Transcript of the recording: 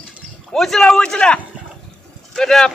उचला उचला. कदा.